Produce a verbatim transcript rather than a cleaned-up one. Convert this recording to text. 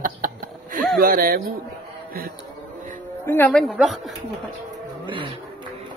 Dua ribu. Lu ngapain goblok?